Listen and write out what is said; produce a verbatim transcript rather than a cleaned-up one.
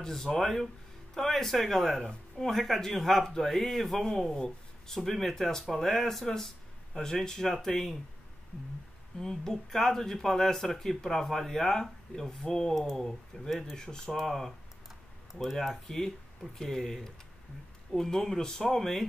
De zóio. Então é isso aí, galera. Um recadinho rápido aí. Vamos submeter as palestras. A gente já tem um bocado de palestra aqui para avaliar. Eu vou, quer ver? Deixa eu só olhar aqui, porque o número só aumenta.